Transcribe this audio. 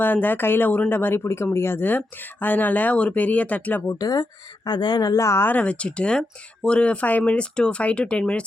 அந்த கையில் உருண்டை மாதிரி பிடிக்க முடியாது. அதனால் ஒரு பெரிய தட்டில் போட்டு அதை நல்லா ஆற வச்சுட்டு ஒரு 5 minutes to 5 to 10 minutes.